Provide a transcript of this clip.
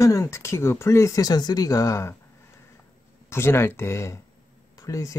는 특히 그 플레이스테이션 3가 부진할 때.